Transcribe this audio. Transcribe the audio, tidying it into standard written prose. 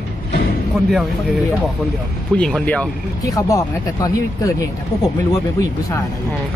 คนเดียวเขาบอกคนเดียว ผู้หญิงคนเดียว ที่เขาบอกนะแต่ตอนที่เกิดเหตุพวกผมไม่รู้ว่าเป็นผู้หญิงผู้ชายนะ